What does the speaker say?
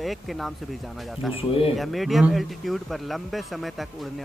1 के नाम से भी जाना जाता है। यह मीडियम एल्टीट्यूड पर लंबे समय तक उड़ने।